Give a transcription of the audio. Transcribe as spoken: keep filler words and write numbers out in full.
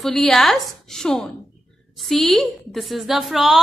As shown. See, this is the frog.